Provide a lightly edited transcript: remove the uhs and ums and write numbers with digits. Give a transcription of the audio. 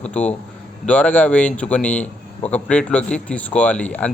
దోరగా వేయించుకొని ఒక ప్లేట్లోకి తీసుకోవాలి.